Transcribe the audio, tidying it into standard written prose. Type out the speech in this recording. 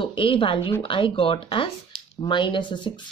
So A value I got as minus 6.